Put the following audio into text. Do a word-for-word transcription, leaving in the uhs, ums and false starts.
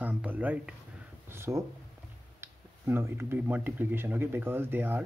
Sample, right? So no, it will be multiplication, okay, because they are.